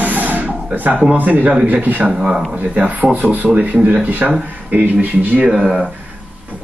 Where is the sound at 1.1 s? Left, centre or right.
Right.